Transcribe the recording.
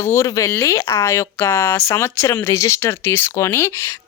ఊరు వెళ్ళి ఆ యొక్క సంవత్సరం రిజిస్టర్ తీసుకొని.